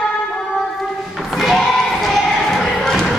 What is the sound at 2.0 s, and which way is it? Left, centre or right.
Basketball bounce, centre.